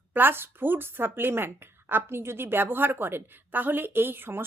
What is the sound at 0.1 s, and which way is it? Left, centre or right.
Speech, right.